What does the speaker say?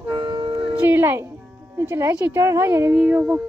Tsis laim, tsis laim tsis coj hlob yog li.